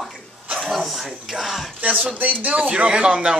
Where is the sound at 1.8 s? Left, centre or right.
Right.